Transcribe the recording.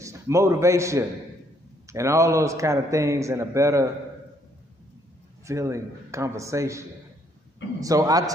Motivation and all those kind of things and a better feeling conversation. So I